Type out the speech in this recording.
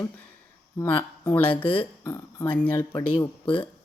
മുളക്, മഞ്ഞൾപ്പൊടി, ഉപ്പ്.